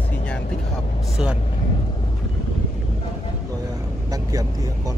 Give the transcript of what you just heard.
Xi nhan tích hợp sườn. Rồi đăng kiểm thì còn.